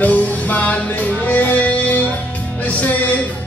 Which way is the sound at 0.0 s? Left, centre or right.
Left.